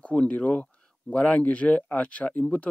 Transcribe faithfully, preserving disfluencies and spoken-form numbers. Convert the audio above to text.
Gikundiro, ngo arangije aca imbuto.